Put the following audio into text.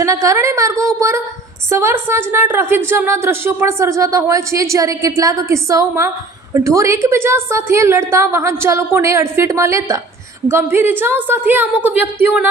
જેના કારણે માર્ગો ઉપર સવાર સાંજના ટ્રાફિક જામના દ્રશ્યો પણ સર્જાતા હોય છે. જ્યારે કેટલાક કિસ્સાઓમાં ઢોર એકબીજા સાથે લડતા વાહન ચાલકોને અડફેટમાં લેતા ગંભીર ઇજાઓ સાથે અમુક વ્યક્તિઓના.